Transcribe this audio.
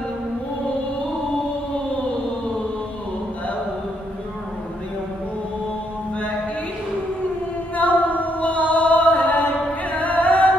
تلووا أو تعرضوا فإن الله كان.